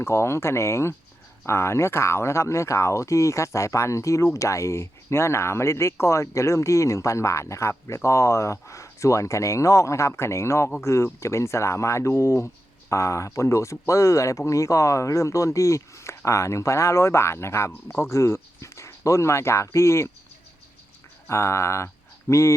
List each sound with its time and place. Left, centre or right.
0.0 s speech: left
21.2 s speech: left